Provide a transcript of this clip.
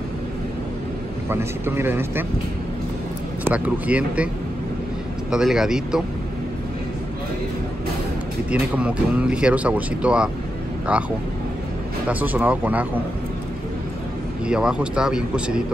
El panecito, miren este. Está crujiente, está delgadito y tiene como que un ligero saborcito a ajo. Está sazonado con ajo. Y de abajo está bien cocidito.